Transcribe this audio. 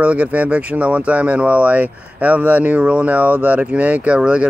Really good fanfiction that one time, and well, I have that new rule now that if you make a really good